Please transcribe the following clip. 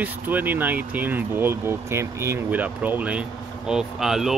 This 2019 Volvo came in with a problem of a low